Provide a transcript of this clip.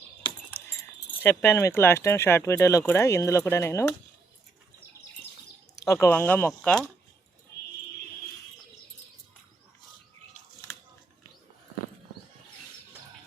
చెప్పాను మీకు last time short వీడియోలో కూడా. ఇందులో కూడా నేను ఒక వంగ మొక్క.